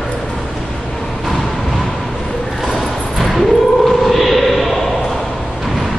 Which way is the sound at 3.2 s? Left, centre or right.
Centre.